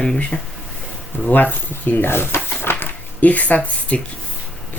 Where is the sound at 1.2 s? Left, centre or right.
Left.